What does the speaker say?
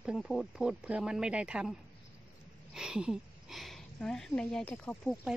เพิ่งพูด พูดเผื่อมันไม่ได้ทำ นะ นายยายจะขอผูกไป